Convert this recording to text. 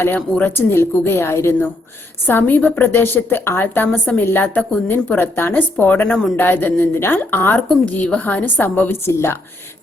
ഉറച്ചു നിൽക്കുകയായിരുന്നു. സമീപ പ്രദേശത്ത് ആൾതാമസമില്ലാത്ത കുന്നിൻ പുറത്താണ് സ്ഫോടനമുണ്ടായതെന്നതിനാൽ ആർക്കും ജീവഹാനി സംഭവിച്ചില്ല.